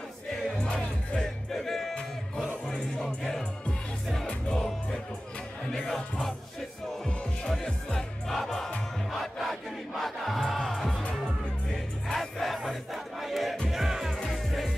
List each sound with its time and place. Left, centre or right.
1.1 s music: centre
2.7 s music: centre
4.6 s music: centre
7.6 s music: centre
10.9 s music: left
11.7 s crowd: centre
13.7 s music: centre
14.1 s music: centre